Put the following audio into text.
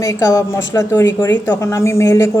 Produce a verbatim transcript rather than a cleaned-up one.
এই কাবাব মশলা তৈরি করি তখন আমি মেলে।